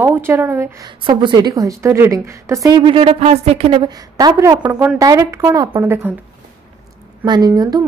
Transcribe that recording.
ଉଚ୍ଚାରଣ ହୁଏ, ସବୁ ସେଇଠି କହିଛି। ତ ରିଡ଼ିଂ, ତ ସେଇ ଭିଡ଼ିଓଟା ଫାଷ୍ଟ ଦେଖିନେବେ। ତାପରେ ଆପଣ କ'ଣ ଡାଇରେକ୍ଟ କ'ଣ ଆପଣ ଦେଖନ୍ତୁ, ମାନି ନିଅନ୍ତୁ।